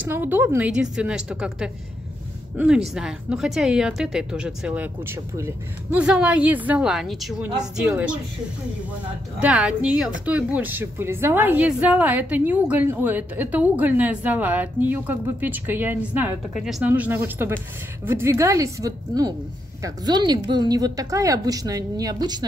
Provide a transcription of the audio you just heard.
Удобно. Единственное, что как-то, ну, не знаю. Ну, хотя и от этой тоже целая куча пыли. Ну, зола есть зола, ничего не сделаешь. Больше пыли вон от, Да, от нее в той больше пыли. Зола есть зола, это не уголь, ой, это угольная зола. От нее как бы печка, я не знаю, это, конечно, нужно вот, чтобы выдвигались, вот, ну, так, зольник был не вот такая обычная, необычная.